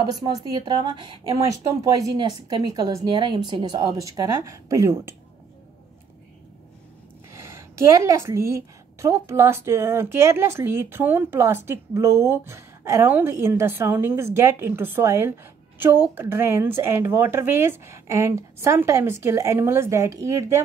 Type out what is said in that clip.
آبَس منٛز تہِ یہِ ترٛاوان۔ اَمہِ منٛز چھِ تِم پویزِنَس کیٚمِکَلٕز نیران، یِم سٲنِس آبَس چھِ کَران pollute. Carelessly thrown plastic blow around in the surroundings, get into soil, choke drains and waterways, and sometimes kill animals that eat them.